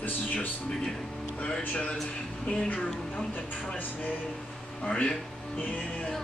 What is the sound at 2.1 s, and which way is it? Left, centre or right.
Speech, left.